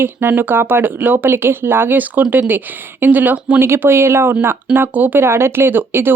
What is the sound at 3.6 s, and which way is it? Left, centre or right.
A woman's voice, right.